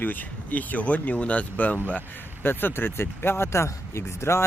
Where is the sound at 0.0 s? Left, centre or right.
Left.